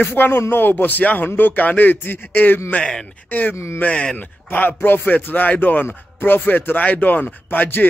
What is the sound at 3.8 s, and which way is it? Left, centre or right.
Speech, left.